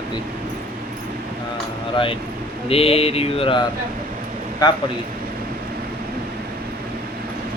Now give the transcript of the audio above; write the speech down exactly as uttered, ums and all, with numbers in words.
हाँ, right, there you are. कहाँ पड़ गई?